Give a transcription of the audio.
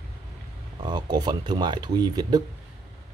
Cổ phần Thương mại Thú y Việt Đức.